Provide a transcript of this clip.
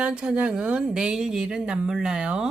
찬양은 내일 일은 난 몰라요.